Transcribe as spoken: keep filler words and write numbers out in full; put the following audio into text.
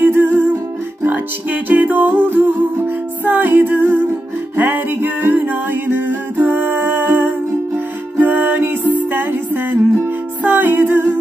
Kaç gece doldu saydım, her gün aynı dön. Dön istersen saydım.